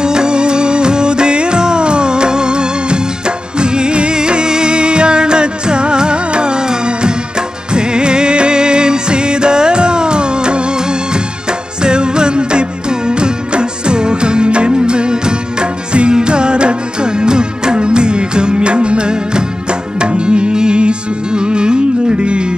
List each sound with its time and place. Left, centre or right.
0.0 s music: right